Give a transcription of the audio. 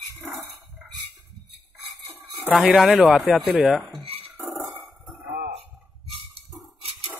Terakhirannya lo, hati-hati lo ya.